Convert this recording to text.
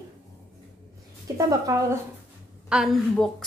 Kita bakal unbox.